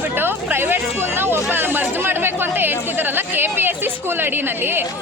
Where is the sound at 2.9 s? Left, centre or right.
Right.